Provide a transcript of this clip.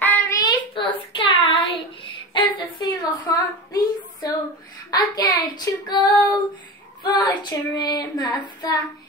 I reach the sky and the feel heart me so I can't you go. Fortune in my side.